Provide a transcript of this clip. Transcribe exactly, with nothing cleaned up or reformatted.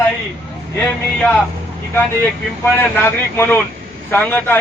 नाही, हे मी या ठिकाणी एक पिंपळनेर नागरिक म्हणून सांगत आहे.